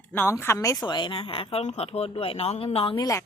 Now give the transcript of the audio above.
น้องคำไม่สวยนะคะเขาต้องขอโทษด้วยน้องน้องนี่แหละ